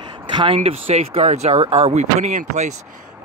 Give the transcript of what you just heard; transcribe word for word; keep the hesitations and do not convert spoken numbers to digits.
Kind of safeguards are, are we putting in place?